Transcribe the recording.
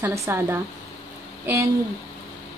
Sa Lazada. And